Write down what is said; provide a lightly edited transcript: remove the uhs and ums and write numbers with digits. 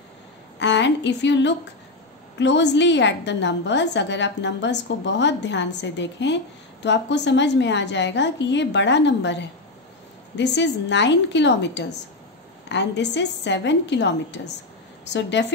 And if you look closely at the numbers, अगर आप numbers को बहुत ध्यान से देखें तो आपको समझ में आ जाएगा कि ये बड़ा नंबर है। This is 9 kilometers and this is 7 kilometers. So definitely.